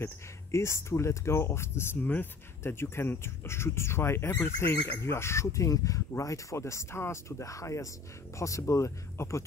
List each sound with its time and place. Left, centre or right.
0.0 s speech: left